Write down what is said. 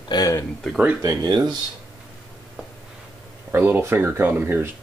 And the great thing is, our little finger condom here is